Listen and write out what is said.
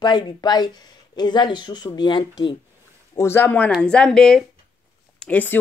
Bipai bipai eza lisusu bien te. Oza mwana Nzambe. Et.